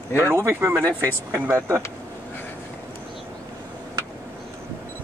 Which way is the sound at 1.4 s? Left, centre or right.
Right.